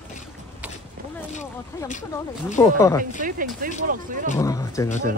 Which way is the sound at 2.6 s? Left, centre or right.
Centre.